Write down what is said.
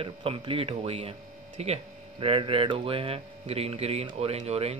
Complete हो गई हैं, ठीक है। रेड रेड हो गए हैं, green green, orange orange.